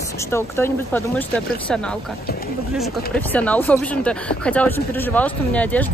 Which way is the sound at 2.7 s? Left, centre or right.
Centre.